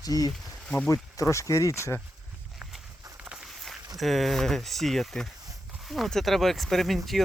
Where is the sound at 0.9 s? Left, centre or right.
Left.